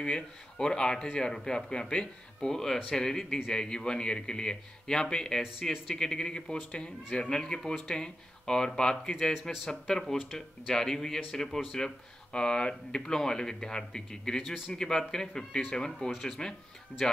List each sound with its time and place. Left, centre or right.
0.0 s speech: left
5.6 s speech: centre
6.0 s speech: centre